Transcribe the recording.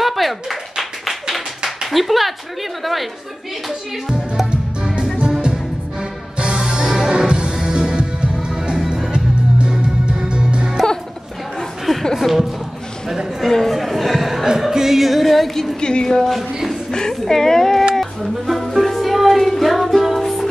Хлопаем. Не плачь, Ралина, давай. Ике йөрәк, ике яр. Друзья, ребята.